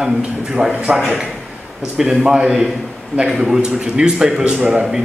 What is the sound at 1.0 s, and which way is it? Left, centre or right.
Speech, centre.